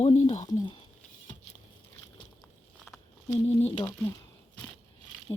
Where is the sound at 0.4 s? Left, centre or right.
Centre.